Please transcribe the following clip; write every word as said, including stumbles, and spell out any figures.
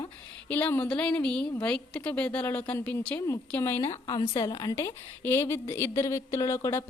ఇలా మొదలైనవి వైయక్తిక భేదాలలో కనిపించే ముఖ్యమైన అంశాలు. అంటే ఏ ఇద్దరు వ్యక్తులలో కూడా.